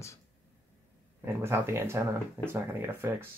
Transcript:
And without the antenna, it's not going to get a fix.